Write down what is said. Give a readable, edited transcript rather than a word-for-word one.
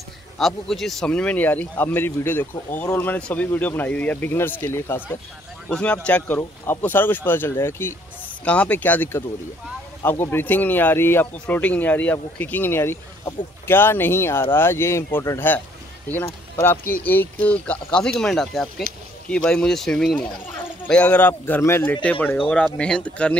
आपको कुछ चीज़ समझ में नहीं आ रही, आप मेरी वीडियो देखो। ओवरऑल मैंने सभी वीडियो बनाई हुई है बिगनर्स के लिए खासकर, उसमें आप चेक करो, आपको सारा कुछ पता चल जाएगा कि कहाँ पे क्या दिक्कत हो रही है। आपको ब्रीथिंग नहीं आ रही, आपको फ्लोटिंग नहीं आ रही, आपको किकिंग नहीं आ रही, आपको क्या नहीं आ रहा, ये इंपॉर्टेंट है, ठीक है ना। पर आपकी एक काफ़ी कमेंट आते हैं आपके कि भाई मुझे स्विमिंग नहीं आ रही। भाई अगर आप घर में लेटे पड़े हो और आप मेहनत करने